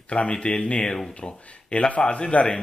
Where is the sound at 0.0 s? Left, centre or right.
Left.